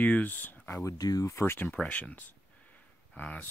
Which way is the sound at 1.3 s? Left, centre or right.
Left.